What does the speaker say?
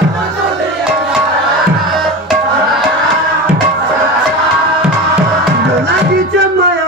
ଲାଗିଛେ ମାୟା।